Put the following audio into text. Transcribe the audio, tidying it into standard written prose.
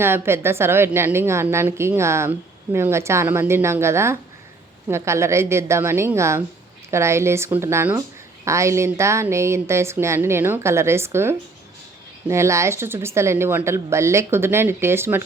పెద్ద సర్వ పెట్టినండి ఇంకా అన్నానికి. ఇంకా మేము ఇంకా చాలా మంది ఉన్నాం కదా, ఇంకా కలర్ రైస్ తెద్దామని ఇంకా ఇక్కడ ఆయిల్ వేసుకుంటున్నాను. ఆయిల్ ఇంత నెయ్యి ఇంత వేసుకున్నాను నేను కలర్ రైస్కు. నేను లాస్ట్ చూపిస్తానండి వంటలు భలే కుదిరినాయండి, టేస్ట్ మటుకు.